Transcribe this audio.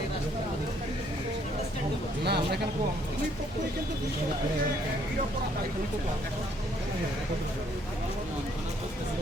না, আমরা এখানে দুই পক্ষই কিন্তু দুই পক্ষকে।